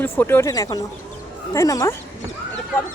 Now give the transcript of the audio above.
ফুটে ওঠেন এখনো, তাই না মা?